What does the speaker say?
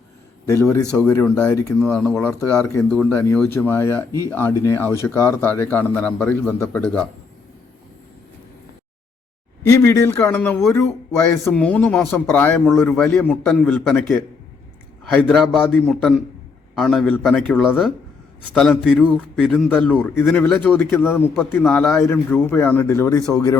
Delivery സൗകര്യം ഉണ്ടായിരിക്കുന്നതാണ്. വളർത്തുകാർക്ക് എന്തുകൊണ്ട് അനുയോജ്യമായ ഈ ആടിനെ ആവശ്യക്കാർ താഴെ കാണുന്ന നമ്പറിൽ ബന്ധപ്പെടുക. ഈ വീഡിയോയിൽ കാണുന്ന 1 വയസ്സ് 3 മാസം പ്രായമുള്ളൊരു വലിയ മുട്ടൻ വിൽപ്പനയ്ക്ക്. ഹൈദരാബാദി മുട്ടൻ ആണ് വിൽപ്പനയ്ക്കുള്ളത്. സ്ഥലം തിരൂർ പെരുന്തല്ലൂർ. ഇതിന് വില ചോദിക്കുന്നത് 34,000 രൂപയാണ്. ഡെലിവറി സൗകര്യം.